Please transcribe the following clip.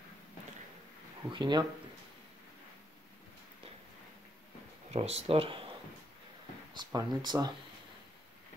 Kuhinja. Prostor. Spalnica.